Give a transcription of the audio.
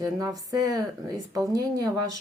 На все исполнение.